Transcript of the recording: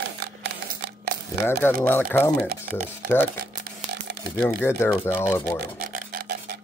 You know, I've gotten a lot of comments. Says, Chuck, you're doing good there with the olive oil.